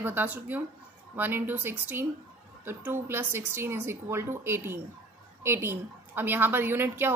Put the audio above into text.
बता चुकी हूँ, 1 इंटू 16 तो 2 plus 16 is equal to 18। अब यहाँ पर यूनिट क्या।